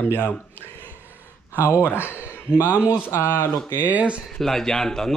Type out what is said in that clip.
Cambiado. Ahora vamos a lo que es las llantas, ¿no?